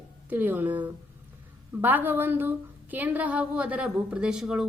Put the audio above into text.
ತಿಳಿಯೋಣ. ಭಾಗ 1, ಕೇಂದ್ರ ಹಾಗೂ ಅದರ ಭೂಪ್ರದೇಶಗಳು.